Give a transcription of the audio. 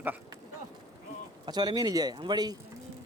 കേട്ടാ. പച്ചോല മീനില്ലേ അമ്പടി?